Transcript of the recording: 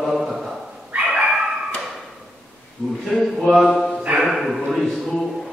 Kal ta. Tun thleng khuan Serampore College khu.